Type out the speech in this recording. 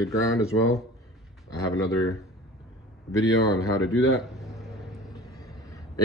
Ground as well. I have another video on how to do that.